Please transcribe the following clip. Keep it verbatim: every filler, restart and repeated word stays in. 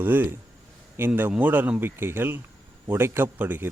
இந்த மூட நம்பிக்கைகள் உடைக்கப்படுகிறது.